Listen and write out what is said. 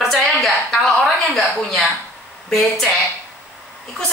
Percaya nggak kalau orang yang nggak punya becek, itu.